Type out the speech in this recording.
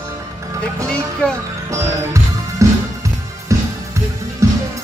Technique.